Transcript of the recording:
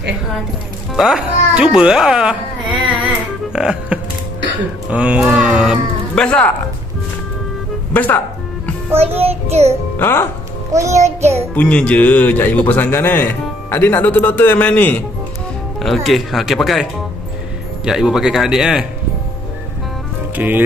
Ah, cuba lah. Best tak? Best tak? Punya je. Ha? Punya je. Punya je. Sekejap ibu pasangkan eh. Adik nak doktor-doktor main ni. Okey, okey pakai. Sekejap ibu pakaikan adik eh. Okey.